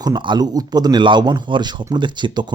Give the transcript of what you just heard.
যখন আলু উৎপাদনে লাভবান হওয়ার স্বপ্ন দেখছে, তখন।